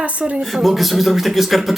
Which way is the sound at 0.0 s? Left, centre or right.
Right.